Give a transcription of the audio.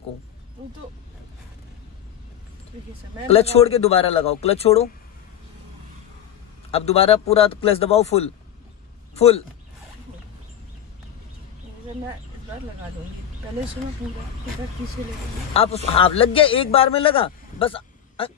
तो ठीक है सर, मैं क्लच छोड़ के दोबारा लगाओ, क्लच छोड़ो, अब दोबारा पूरा क्लच दबाओ, फुल फुल। मैं इस बार लगा दूंगी, पहले इसको मैं पूरा इधर पीछे ले। आप हाँ लग गया, एक बार में लगा बस।